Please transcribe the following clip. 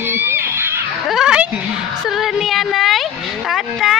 Uy, seru nian, ay. Ata.